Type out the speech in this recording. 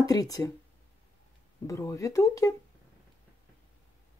Смотрите, брови дуги.